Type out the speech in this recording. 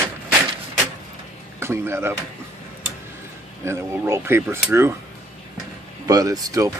Clean that up, and it will roll paper through, but it's still